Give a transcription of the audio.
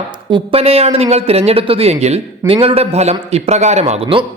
ഉപ്പനെയാണ് നിങ്ങൾ തിരഞ്ഞെടുത്തത് എങ്കിൽ നിങ്ങളുടെ ഫലം ഇപ്രകാരമാകുന്നു.